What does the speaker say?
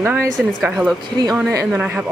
Nice, and it's got Hello Kitty on it, and then I have